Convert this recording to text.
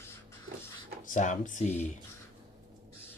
34